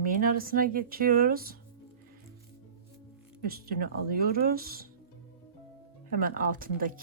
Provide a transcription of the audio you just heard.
İlmeğin arasına geçiyoruz. Üstünü alıyoruz. Hemen altındaki.